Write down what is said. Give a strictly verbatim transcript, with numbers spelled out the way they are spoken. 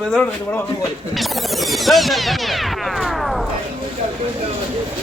ഇവിടെ വന്ന് പോയി.